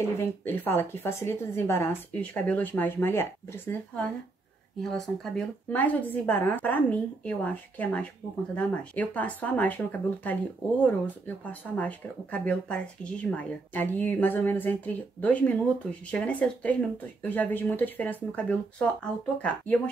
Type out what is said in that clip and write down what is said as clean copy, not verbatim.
Ele fala que facilita o desembaraço e os cabelos mais maleáveis. Não precisa nem falar, né? Em relação ao cabelo. Mas o desembaraço, pra mim, eu acho que é mais por conta da máscara. Eu passo a máscara, o cabelo tá ali horroroso. Eu passo a máscara, o cabelo parece que desmaia. Ali, mais ou menos entre 2 minutos, chega nesses 3 minutos, eu já vejo muita diferença no meu cabelo só ao tocar. E eu